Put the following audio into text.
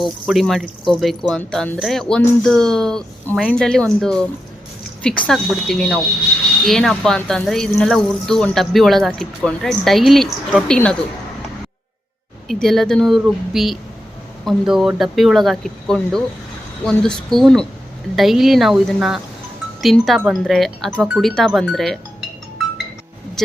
ಪುಡಿ ಮಾಡಿಟ್ಕೋಬೇಕು ಅಂತ ಅಂದರೆ ಒಂದು ಮೈಂಡಲ್ಲಿ ಒಂದು ಫಿಕ್ಸ್ ಆಗಿಬಿಡ್ತೀವಿ ನಾವು. ಏನಪ್ಪ ಅಂತಂದರೆ ಇದನ್ನೆಲ್ಲ ಹುರಿದು ಒಂದು ಡಬ್ಬಿ ಒಳಗೆ ಹಾಕಿಟ್ಕೊಂಡ್ರೆ ಡೈಲಿ ರೊಟೀನ್ ಅದು. ಇದೆಲ್ಲದನ್ನು ರುಬ್ಬಿ ಒಂದು ಡಬ್ಬಿ ಒಳಗೆ ಹಾಕಿಟ್ಕೊಂಡು ಒಂದು ಸ್ಪೂನು ಡೈಲಿ ನಾವು ಇದನ್ನು ತಿಂತಾ ಬಂದರೆ ಅಥವಾ ಕುಡಿತಾ ಬಂದರೆ.